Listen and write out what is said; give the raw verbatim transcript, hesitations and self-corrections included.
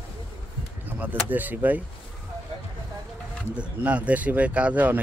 আমাদের দেশি ভাই, না দেশি ভাই কাজে অনেক।